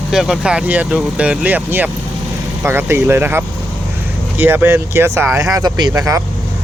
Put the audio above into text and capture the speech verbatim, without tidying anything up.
เครื่องค่อนข้างที่จะดูเดินเรียบเงียบ ปกติเลยนะครับ เกียร์เป็นเกียร์สาย ห้า speed นะครับ